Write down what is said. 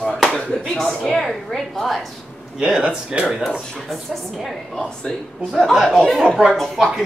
The big scary red light. Yeah, that's scary. That's so scary. Oh, see? Was that that? Oh, I thought I broke my fucking.